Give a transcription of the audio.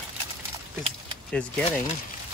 is getting.